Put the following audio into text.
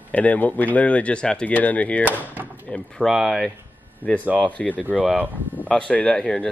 And then we literally just have to get under here and pry this off to get the grill out. I'll show you that here in just